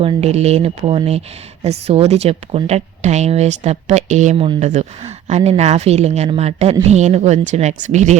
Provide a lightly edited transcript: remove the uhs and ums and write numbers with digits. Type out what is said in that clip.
లేనిపోని సోది చెప్పుకుంటే టైం వేస్ట్ తప్ప ఏముండదు అని నా ఫీలింగ్ అనమాట. నేను కొంచెం ఎక్స్పీరియన్స్.